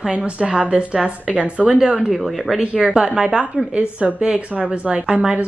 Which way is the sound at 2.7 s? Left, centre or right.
Centre.